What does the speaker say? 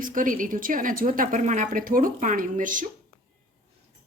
કરી દીધું છે અને જોતા પ્રમાણે આપણે થોડુંક પાણી ઉમેરશું.